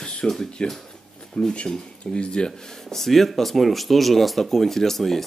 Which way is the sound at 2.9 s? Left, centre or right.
Centre.